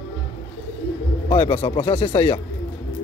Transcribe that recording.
Olha, pessoal, o processo é esse aí, ó.